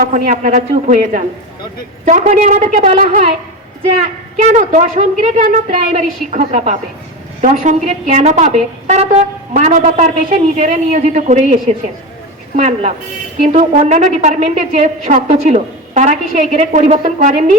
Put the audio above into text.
তখনই আপনারা চুপ হয়ে যান। যখনই আমাদেরকে বলা হয় যে কেন দশম গ্রেড কেন প্রাইমারি শিক্ষকরা পাবে, দশম গ্রেড কেন পাবে, তারা তো মানবতার বেশে নিজেরা নিয়োজিত করেই এসেছেন, মানলাম। কিন্তু অন্যান্য ডিপার্টমেন্টের যে শর্ত ছিল তারা কি সেই গ্রেড পরিবর্তন করেননি?